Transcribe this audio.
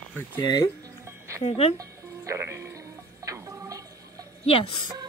Okay. Okay then. Got any twos? Yes.